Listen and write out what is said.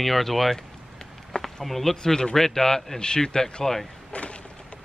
Yards away. I'm gonna look through the red dot and shoot that clay.